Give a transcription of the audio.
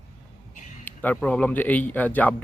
তারপর ভাবলাম যে এই যে আপডেট।